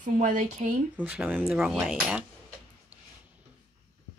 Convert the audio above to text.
From where they came. From flowing the wrong way, yeah?